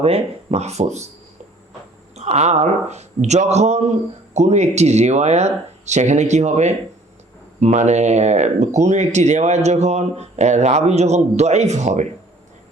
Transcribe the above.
হবে? মাহফুজ। আর যখন কোনো একটি রেওয়ায়াত সেখানে কি হবে, মানে কোনো একটি রেওয়ায়াত যখন রাবি যখন দঈফ হবে,